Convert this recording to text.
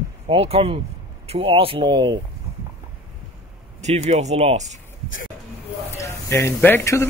Welcome to Oslo. TV of the Lost. And back to the